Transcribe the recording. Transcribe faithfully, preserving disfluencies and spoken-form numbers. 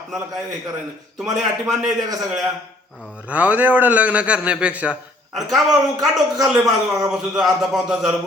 आपणाला काय हे करायचं नाही. तुम्हाला हे अटी मान्य आहे का सगळ्या? अहो, राहू दे एवढं लग्न करण्यापेक्षा. अरे का बाबा, का डोकं खाल्लंय माझं मागापासून? अर्धा पाव तास झालं.